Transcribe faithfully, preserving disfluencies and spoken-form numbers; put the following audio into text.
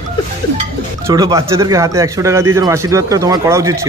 ছোট বাচ্চাদেরকে হাতে একশো টাকা দিয়ে যেরকম আশীর্বাদ করে, তোমার করা উচিত ছিল।